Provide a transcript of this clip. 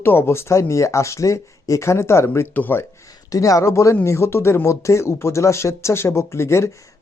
অবস্থায় নিয়ে আসলে এখানে তার মৃত্যু হয়। তিনি আরও বলেন, নিহতদের মধ্যে উপজেলা স্বেচ্ছাসেবক লীগের